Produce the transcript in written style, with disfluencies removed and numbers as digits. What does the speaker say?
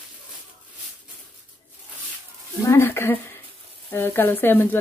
Manakah kalau saya menjual.